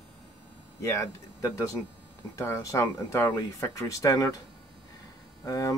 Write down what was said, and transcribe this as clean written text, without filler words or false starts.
Yeah, that doesn't sound entirely factory standard.